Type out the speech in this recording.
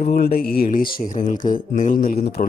അറിവുകളുടെ ഈ എളിയ ശേഖരങ്ങൾക്ക് നിങ്ങൾ നൽകുന്ന